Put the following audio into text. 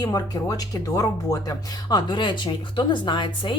Маркерочки до роботи. А, до речі, хто не знає, це